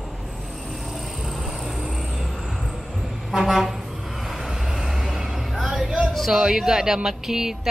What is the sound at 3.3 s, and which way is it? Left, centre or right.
Vehicle, centre.